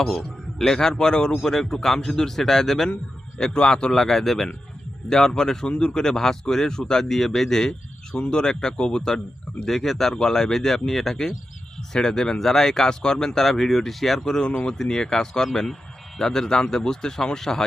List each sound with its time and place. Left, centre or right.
0.0 s a man's voice: centre
3.3 s speech: centre
3.9 s speech: centre
6.0 s speech: centre
14.4 s speech: left